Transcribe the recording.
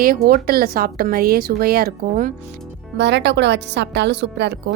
ஹோட்டலில் சாப்பிட்ட மாதிரியே சுவையாக இருக்கும். பரோட்டா கூட வச்சு சாப்பிட்டாலும் சூப்பராக இருக்கும்.